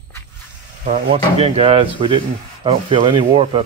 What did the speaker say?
All right, once again, guys, I don't feel any warp up